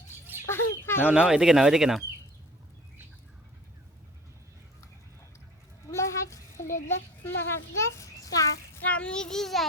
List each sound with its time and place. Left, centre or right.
0.4 s chicken: left
1.0 s speech: centre
5.9 s a sound: left
8.8 s a child's voice: centre